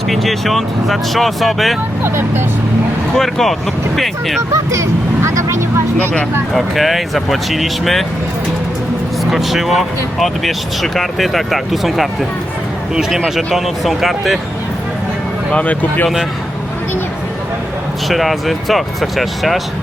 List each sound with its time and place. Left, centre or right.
0.1 s speech: centre
3.2 s speech: centre
4.5 s music: right
6.5 s speech: centre
9.3 s speech: centre
15.5 s speech: left
18.1 s speech: centre